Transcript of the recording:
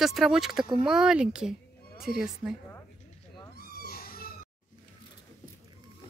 Островочек такой маленький, интересный.